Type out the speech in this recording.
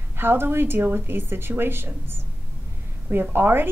How do we deal with these situations? We have already